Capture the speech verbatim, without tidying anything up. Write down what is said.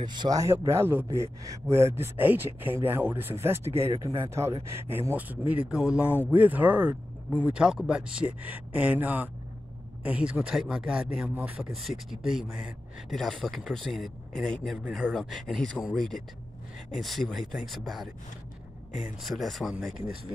So I helped her out a little bit. Well, this agent came down, or this investigator came down and talked to her, and wants me to go along with her when we talk about the shit. And, uh, and he's gonna take my goddamn motherfucking sixty B, man, that I fucking presented and ain't never been heard of. And he's gonna read it and see what he thinks about it. And so that's why I'm making this video.